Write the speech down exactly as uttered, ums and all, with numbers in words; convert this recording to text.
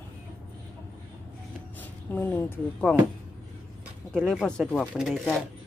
มือหนึ่งถือกล้อง มันก็เลยบ่สะดวกปานใดจ้า